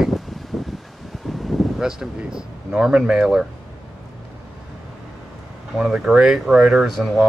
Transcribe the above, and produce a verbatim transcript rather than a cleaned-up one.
Rest in peace. Norman Mailer, one of the great writers in law.